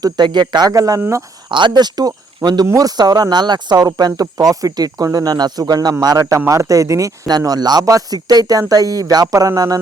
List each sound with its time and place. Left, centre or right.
0.0 s speech: right
0.7 s speech: right
1.5 s speech: right